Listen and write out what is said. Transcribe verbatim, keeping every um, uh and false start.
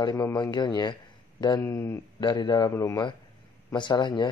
Memanggilnya dan dari dalam rumah. Masalahnya.